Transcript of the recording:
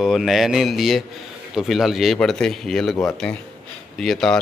तो नए नहीं लिए, तो फ़िलहाल यही पड़े थे, ये लगवाते हैं। तो ये तार।